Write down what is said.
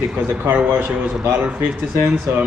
Because the car wash, it was $1.50, so I'm